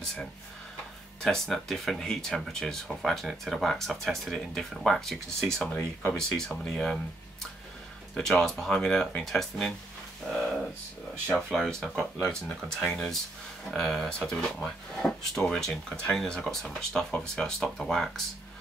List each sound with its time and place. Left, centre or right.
0.0 s speech: centre
5.7 s speech: centre
6.1 s speech: centre
8.1 s speech: centre
10.3 s a sound: centre
11.2 s speech: centre